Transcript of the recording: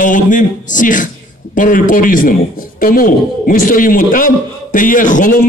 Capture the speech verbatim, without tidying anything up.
Одним всіх по- по-різному. Тому ми стоїмо там, де є головне.